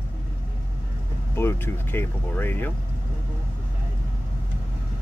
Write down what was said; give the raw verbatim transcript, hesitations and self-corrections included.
Bluetooth capable radio.